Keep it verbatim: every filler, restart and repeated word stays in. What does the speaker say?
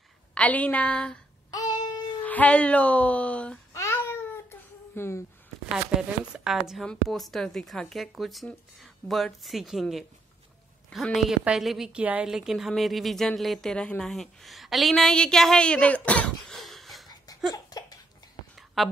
Alina, hello. Hi parents, आज हम poster दिखा के कुछ वर्ड सीखेंगे। हमने ये पहले भी किया है, लेकिन हमें रिवीजन लेते रहना है। अलीना, ये क्या है? ये देखो। अब।